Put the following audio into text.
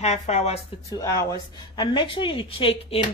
Half hours to 2 hours, and make sure you check in.